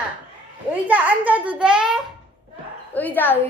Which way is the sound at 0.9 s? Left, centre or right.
Centre.